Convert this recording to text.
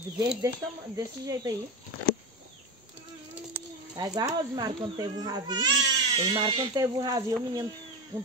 Verde desse jeito aí. É igual a Rosmar quando teve o Ravi. Rosmar quando teve o Ravi, o menino com